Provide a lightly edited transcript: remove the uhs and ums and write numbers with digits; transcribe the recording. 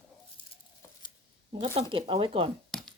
มันก็ต้องเก็บเอาไว้ก่อน